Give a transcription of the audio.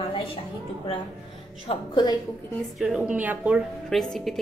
মালাই শাহি টুকরা, সবগুলাই cooking store উম্মি আপুর রেসিপি।